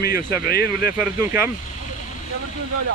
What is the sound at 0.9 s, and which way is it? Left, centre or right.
Speech, centre.